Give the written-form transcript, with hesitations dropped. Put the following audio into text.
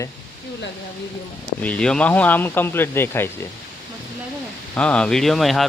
કેવું લાગે આ વિડીયોમાં? વિડીયોમાં હું આમ કમ્પ્લીટ દેખાય છે. મસ્ત લાગે ને? હા, વિડીયોમાં સારું.